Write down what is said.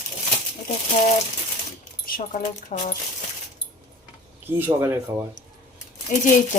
এটা খায় সকালের খাবার। কি সকালের খাবার? এই যে এইটা।